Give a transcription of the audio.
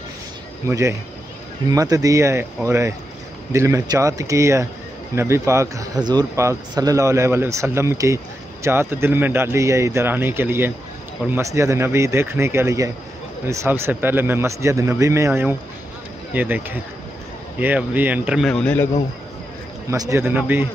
मुझे हिम्मत दी है और दिल में चाहत की है। नबी पाक हज़ूर पाक सल्लल्लाहु अलैहि वसल्लम की चाहत दिल में डाली है इधर आने के लिए और मस्जिद नबी देखने के लिए। सबसे पहले मैं मस्जिद नबी में आया हूँ। ये देखें, ये अभी एंटर में होने लगा हूँ मस्जिद नबी।